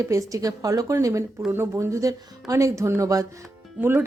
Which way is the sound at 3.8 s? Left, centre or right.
Right.